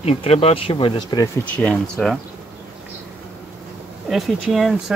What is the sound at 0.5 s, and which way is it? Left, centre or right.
Speech, left.